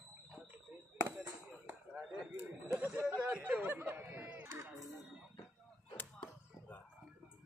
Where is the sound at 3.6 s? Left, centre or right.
Right.